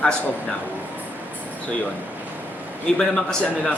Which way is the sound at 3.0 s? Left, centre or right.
Centre.